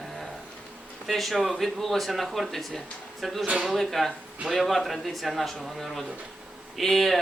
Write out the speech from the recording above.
Те, що відбулося на Хортиці, це дуже велика бойова традиція нашого народу. І